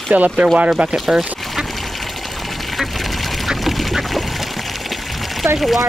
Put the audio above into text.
Fill up their water bucket first. It's like a water.